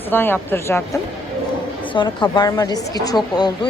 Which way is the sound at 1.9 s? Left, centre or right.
Centre.